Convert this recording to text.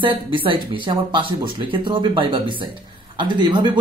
Beside me, সে আমার পাশে বসলো, এক্ষেত্রে হবে বাই বা বিসাইড। আর যদি এভাবে